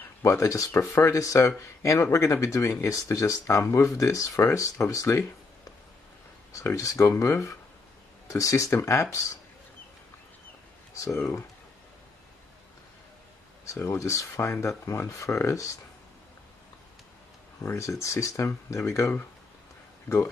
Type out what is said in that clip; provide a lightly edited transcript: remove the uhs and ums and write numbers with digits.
But I just prefer this. So, and what we're gonna be doing is to just move this first, obviously. So we just go move to system apps. So we'll just find that one first. Where is it? System. There we go. Go.